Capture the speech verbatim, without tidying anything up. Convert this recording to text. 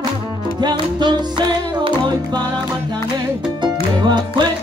De Alto Cedro voy para Marcané, llego a Cueto.